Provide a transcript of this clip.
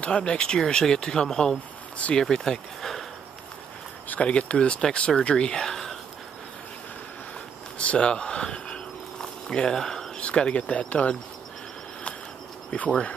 Sometime next year she'll get to come home, see everything. Just got to get through this next surgery. So, yeah, just got to get that done before.